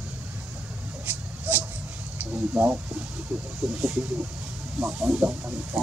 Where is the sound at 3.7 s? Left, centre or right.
Right.